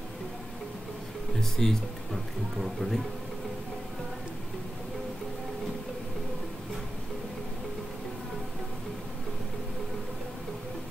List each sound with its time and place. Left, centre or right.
1.4 s speech: centre